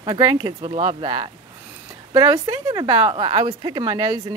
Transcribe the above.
My grandkids would love that. But I was thinking about, I was picking my nose and